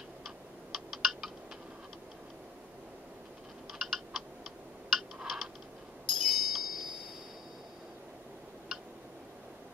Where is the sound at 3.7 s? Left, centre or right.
Centre.